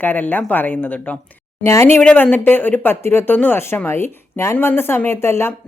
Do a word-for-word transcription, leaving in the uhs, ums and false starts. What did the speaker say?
ആൾക്കാരെല്ലാം പറയുന്നത് കേട്ടോ. ഞാനിവിടെ വന്നിട്ട് ഒരു പത്തിരുപത്തൊന്ന് വർഷമായി. ഞാൻ വന്ന സമയത്തെല്ലാം.